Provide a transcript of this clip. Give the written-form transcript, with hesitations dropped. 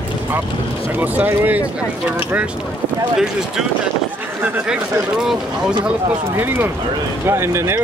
Up. So I go sideways, I can go reverse. There's this dude that takes it, bro. I was hella close from hitting him. In the neighborhood.